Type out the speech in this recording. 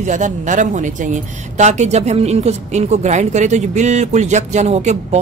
ज़्यादा नरम होने चाहिए, ताकि जब हम इनको ग्राइंड करें तो ये बिल्कुल यकजान होके।